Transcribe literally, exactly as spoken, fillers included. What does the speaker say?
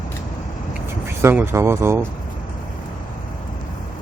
좀 비싼 걸 잡아서.